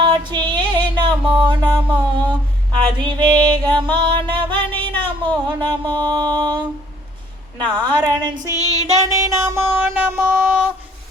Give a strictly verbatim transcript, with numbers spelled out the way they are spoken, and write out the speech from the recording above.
ஆட்சியே நமோ நமோ. அதிவேகமானவனே நமோ நமோ. நாரணன் சீடனே நமோ நமோ.